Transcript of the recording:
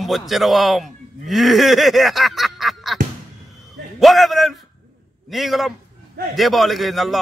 வச்சிருவோம். Okay friends, நீங்களும் தீபாவளிக்கு நல்லா.